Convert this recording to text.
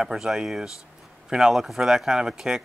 Peppers I used. If you're not looking for that kind of a kick,